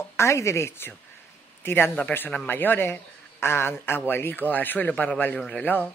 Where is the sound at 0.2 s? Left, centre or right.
Left.